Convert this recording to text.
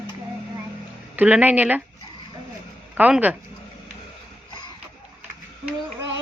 तुला नाही नेलं? काऊन ग?